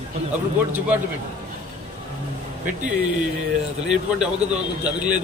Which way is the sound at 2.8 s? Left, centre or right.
Centre.